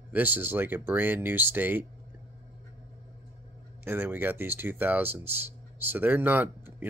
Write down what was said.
This is like a brand new state. And then we got these 2000s. So they're not, you